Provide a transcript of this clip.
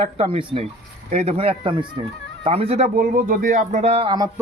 একটা মিস নেই, এই দেখুন একটা মিস নেই। তা আমি যেটা বলবো, যদি আপনারা আমার।